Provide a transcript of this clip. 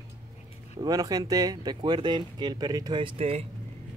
Pues bueno, gente, recuerden que el perrito este.